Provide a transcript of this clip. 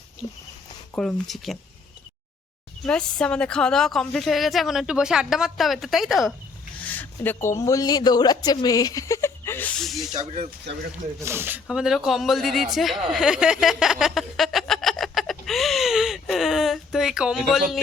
গরম চিকেন। ব্যাস, আমাদের খাওয়া দাওয়া কমপ্লিট হয়ে গেছে। এখন একটু বসে আড্ডা মারতে হবে তো, তাই তো? এটা কম্বল নিয়ে দৌড়াচ্ছে মেয়ে। আমাদেরও কম্বল দিয়ে দিয়েছে। তো এই কম্বল।